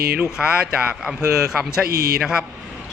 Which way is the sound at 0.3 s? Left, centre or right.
Centre.